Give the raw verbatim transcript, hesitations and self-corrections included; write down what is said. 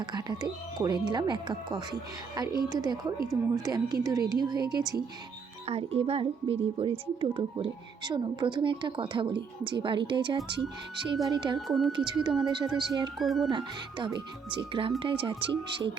কাটাতে করে নিলাম এক কাপ কফি। আর এই তো দেখো, এই মুহূর্তে আমি কিন্তু রেডি হয়ে গেছি আর এবার বেরিয়ে পড়েছি টোটো করে। শোনো, প্রথমে একটা কথা বলি, যে বাড়িটায় যাচ্ছি সেই বাড়িটার কোনো কিছুই তোমাদের সাথে শেয়ার করব না, তবে যে গ্রামটায় যাচ্ছি সেই।